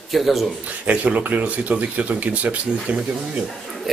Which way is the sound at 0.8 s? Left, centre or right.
Right.